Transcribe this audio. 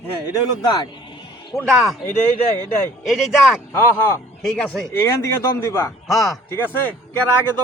হ্যাঁ, এটা হলো দাগ। কোনটা? এইটাই এইটাই এটাই। এইটাই দাগ। হ্যাঁ হ্যাঁ। ঠিক আছে। এখান থেকে দম দিবা। হ্যাঁ। ঠিক আছে, কেরা আগে।